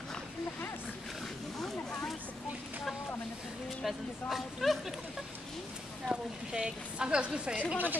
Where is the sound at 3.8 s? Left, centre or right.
Centre.